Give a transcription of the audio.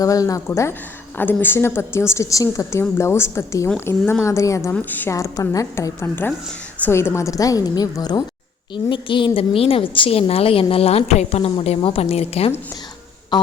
தகவல்னா கூட அது மிஷினை பற்றியும் ஸ்டிச்சிங் பற்றியும் ப்ளவுஸ் பற்றியும் இந்த மாதிரியாக தான் ஷேர் பண்ண ட்ரை பண்ணுறேன். ஸோ இது மாதிரி தான் இனிமேல் வரும். இன்றைக்கி இந்த மீனை வச்சு என்னால் என்னெல்லாம் ட்ரை பண்ண முடியுமோ பண்ணியிருக்கேன்.